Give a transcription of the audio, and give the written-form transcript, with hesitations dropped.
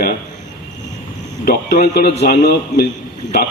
डॉक्टरांकडे जाणं म्हणजे दात.